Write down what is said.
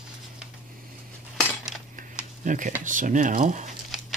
Okay, so now